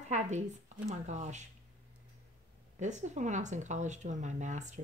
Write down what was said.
I've had these, oh my gosh. This is from when I was in college doing my master's.